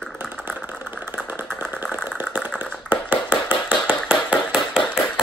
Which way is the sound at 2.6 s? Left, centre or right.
Centre.